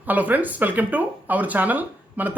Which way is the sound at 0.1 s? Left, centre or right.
Right.